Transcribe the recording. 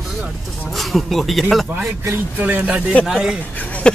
வாய்க்களி தொலையண்டா டேய் நாயே.